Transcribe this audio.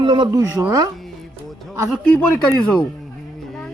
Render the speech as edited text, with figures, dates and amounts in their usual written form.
আমার 200। হ্যাঁ, আচ্ছা, কি পরীক্ষা দিছো?